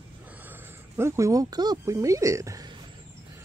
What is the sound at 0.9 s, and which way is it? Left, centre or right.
Speech, centre.